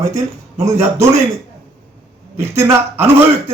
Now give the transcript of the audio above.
येतील. म्हणून ह्या दोन्ही व्यक्तींना, अनुभवी व्यक्ती.